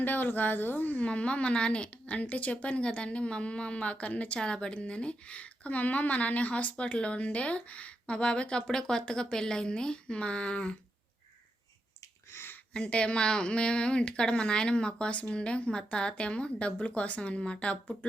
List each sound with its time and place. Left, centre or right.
0.0 s speech: left
1.0 s a woman's voice: left
12.3 s a sound: left
12.7 s speech: left